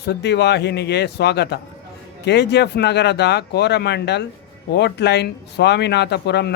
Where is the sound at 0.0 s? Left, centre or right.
Left.